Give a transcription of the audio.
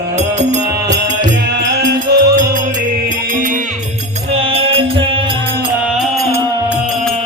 મારા ગોરે.